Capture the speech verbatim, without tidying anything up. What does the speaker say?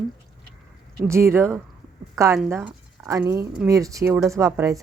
जिरं, कांदा आणि मिरची एवढंच वापरायचं.